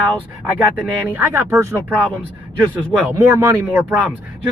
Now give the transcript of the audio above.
house. I got the nanny. I got personal problems just as well. More money, more problems. Just